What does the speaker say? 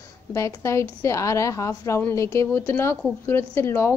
Back side से आ रहा है हाफ राउंड लेके, वो इतना खूबसूरत से लॉन्ग।